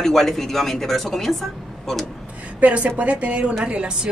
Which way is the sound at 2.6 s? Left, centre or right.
Right.